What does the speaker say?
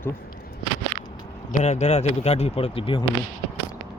ધરા ધરાથી કાઢવી પડતી ભેહુંને.